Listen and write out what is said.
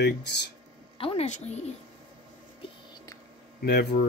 I want to actually use big. Never.